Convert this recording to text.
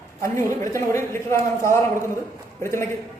500. വെളിച്ചെണ്ണ 1 ലിറ്ററാണ് നമ്മൾ സാധാരണ കൊടുക്കുന്നത്. വെളിച്ചെണ്ണയ്ക്ക്.